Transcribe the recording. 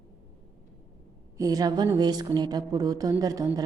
ఈ రవ్వను వేసుకునేటప్పుడు తొందర తొందరగా.